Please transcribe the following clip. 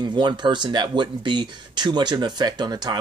One person, that wouldn't be too much of an effect on the time.